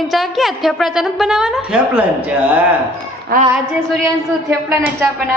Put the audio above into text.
ચા ક્યાં? થેપલા ચા નથી બનાવવાના? થેપલા ચા. હા, આજે સૂર્યાંશુ થેપલાના ચા બનાવવાના.